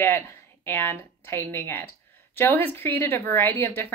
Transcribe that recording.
It and tightening it. Joe has created a variety of different